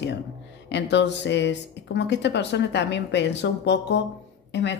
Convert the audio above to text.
Entonces, es como que esta persona también pensó un poco, es mejor.